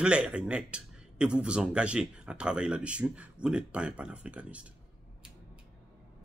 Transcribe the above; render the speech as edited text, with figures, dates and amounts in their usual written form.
Claire et nette, et vous vous engagez à travailler là-dessus, vous n'êtes pas un panafricaniste.